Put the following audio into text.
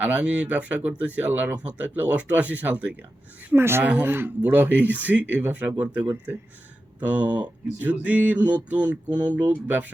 আর আমি ব্যবসা করতেছি আল্লাহর রহমত থাকলে 88 সাল থেকে। এখন বুড়ো হয়ে গেছি এই ব্যবসা করতে করতে। তো যদি নতুন কোনো লোক ব্যবসা